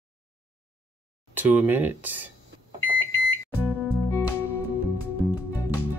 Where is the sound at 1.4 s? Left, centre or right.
Centre.